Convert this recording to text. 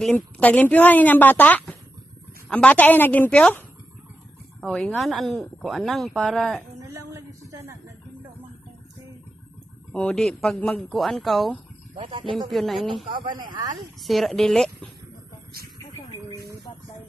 Taglimpyuhan ni ang bata. Ang bata ay naglimpyo? Oh, ingan an ko anang para. Ano lang lagi si Jana, naghinlo man ko. Oh, di pag magkuan ka oh, limpyo na ini. Sira dili.